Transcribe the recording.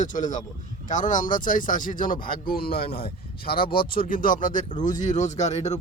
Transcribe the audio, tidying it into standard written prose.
চলে যাব। কারণ আমরা চাই চাষির যেন ভাগ্য উন্নয়ন হয়। সারা বছর কিন্তু আপনাদের রুজি রোজগার এটার।